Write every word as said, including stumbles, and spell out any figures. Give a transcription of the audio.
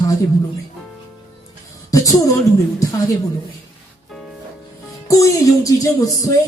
ထားခဲ့ဖို့လိုတယ်တချို့သောလူတွေကိုထားခဲ့ဖို့လိုတယ်ကိုယ့်ရဲ့ယုံကြည်ခြင်းကိုဆွဲ။